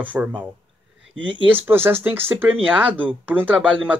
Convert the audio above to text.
Formal. E esse processo tem que ser permeado por um trabalho de